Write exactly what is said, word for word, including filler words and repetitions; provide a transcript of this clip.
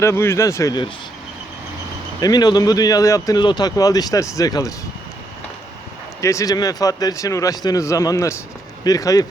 Bu yüzden söylüyoruz. Emin olun bu dünyada yaptığınız o takvalı işler size kalır. Geçici menfaatler için uğraştığınız zamanlar bir kayıp.